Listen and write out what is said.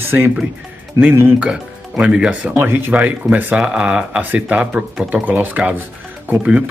Sempre, nem nunca com a imigração. A gente vai começar a aceitar, protocolar os casos com o